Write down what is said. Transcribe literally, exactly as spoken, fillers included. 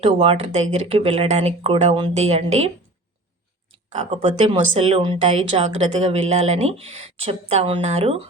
Water దగ్గరికి వెళ్ళడానికి కూడా ఉంది అండి. కాకపోతే మొసళ్ళు ఉంటాయి, జాగ్రత్తగా వెళ్ళాలని చెప్తా ఉన్నారు.